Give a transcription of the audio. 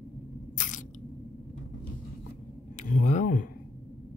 Wow.